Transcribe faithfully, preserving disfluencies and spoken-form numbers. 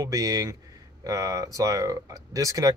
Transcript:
Being, uh, so I disconnect.